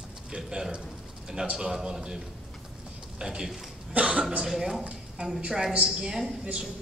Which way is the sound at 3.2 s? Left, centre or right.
Centre.